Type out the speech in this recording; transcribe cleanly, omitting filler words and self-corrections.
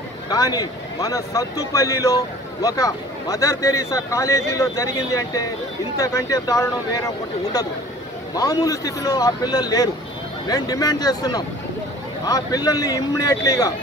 కానీ మన సత్తుపల్లిలో ఒక మదర్ తెరీసా కాలేజీలో జరిగింది అంటే ఇంతకంటే దారుణం వేరే ఒకటి ఉండదు. మామూలు స్థితిలో ఆ పిల్లలు లేరు. మేము డిమాండ్ చేస్తున్నాం, ఆ పిల్లల్ని ఇమ్మీడియట్లీగా.